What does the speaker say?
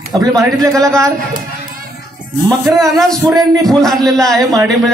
आपले मराठीतले कलाकार मकरंद अनासपुरेंनी फुल आणलेलं आहे मराठीमध्ये.